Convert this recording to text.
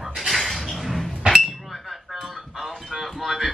You write that down after my bit.